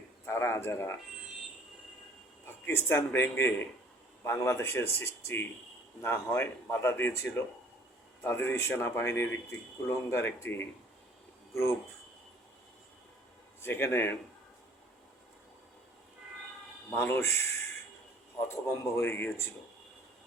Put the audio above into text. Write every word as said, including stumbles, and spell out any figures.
তারা যারা পাকিস্তান ভেঙে বাংলাদেশের সৃষ্টি না হয় বাধা দিয়েছিল, তাদেরই সেনাবাহিনীর একটি কুলঙ্গার একটি গ্রুপ, যেখানে মানুষ হতভম্ব হয়ে গিয়েছিল।